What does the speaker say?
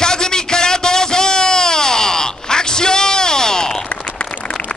組からどうぞ。拍手を。